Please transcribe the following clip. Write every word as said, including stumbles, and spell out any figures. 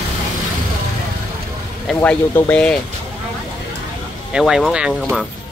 Em quay YouTube. Em quay món ăn không à?